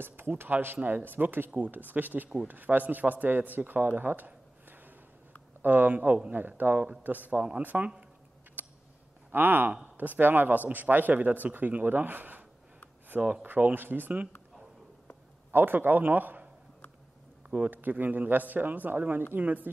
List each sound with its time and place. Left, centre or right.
0.0 s speech: right
0.7 s a man's voice: right
4.6 s a sound: right
5.6 s a man's voice: right
6.3 s a man's voice: right
8.6 s a sound: right
9.3 s a man's voice: right
13.2 s speech: right
13.5 s a man's voice: right
15.5 s a man's voice: right
17.5 s a man's voice: right